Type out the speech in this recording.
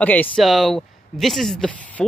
Okay, so this is the